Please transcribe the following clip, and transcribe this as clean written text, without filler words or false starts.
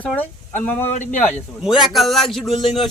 છોડે અને મામા વળી 2 વાગે છોડે. હું આ કલાક છે ડોલ લઈને.